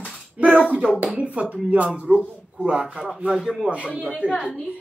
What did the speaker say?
Mbere yo kujya mufata imyanzuro yo kurakara, mwajye mubanza mugatekereza.